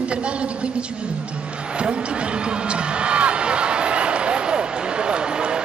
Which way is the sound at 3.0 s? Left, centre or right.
Right.